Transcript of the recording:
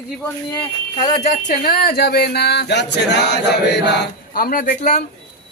জীবন নিয়ে খেলা যাচ্ছে না, যাবে না, যাচ্ছে না, যাবে না। আমরা দেখলাম।